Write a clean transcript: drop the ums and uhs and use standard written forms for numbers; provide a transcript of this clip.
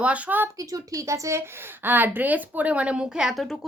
সব কিছু ঠিক আছে, ড্রেস পরে মানে মুখে এতটুকু।